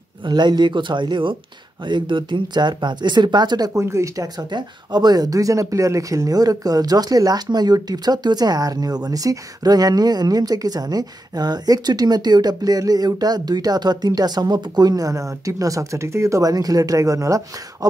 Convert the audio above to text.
लाई लिएको छ अहिले हो। 1 2 3 4 5, यसरी पाँचवटा कोइनको स्ट्याक छ त्यहाँ। अब दुईजना प्लेयरले खेल्ने हो र जसले लास्टमा यो टिप्छ त्यो चाहिँ हार्ने हो भनेपछि। र यहाँ नियम चाहिँ के छ भने एकचोटिमा त्यो एउटा प्लेयरले एउटा, दुईटा अथवा तिनवटासम्म कोइन टिप्न सक्छ, ठिक छ। यो तपाईँहरूले खेलेर ट्राई गर्नु होला। अब।